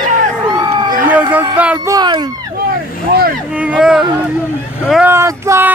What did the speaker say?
Yes, that's bad boy! Yes.